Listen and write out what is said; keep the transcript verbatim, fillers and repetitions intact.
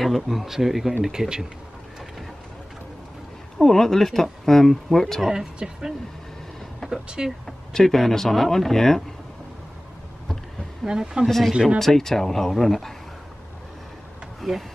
Have a look and see what you got in the kitchen. Oh, I like the lift up um, worktop. Yeah, it's different. I've got two. Two burners on that one, yeah. And then a combination This is a little tea towel holder, isn't it? Yeah.